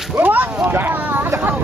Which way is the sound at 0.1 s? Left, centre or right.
Right.